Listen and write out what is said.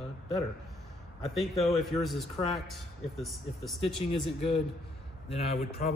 better. I think though, if yours is cracked, if the stitching isn't good, then I would probably